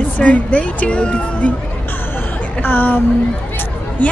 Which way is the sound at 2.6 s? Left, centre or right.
Left.